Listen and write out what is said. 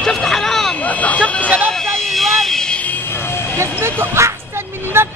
شفت حرام، شفت شباب زي الورد جزمته أحسن من المكتب.